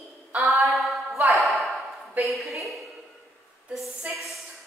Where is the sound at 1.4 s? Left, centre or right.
Centre.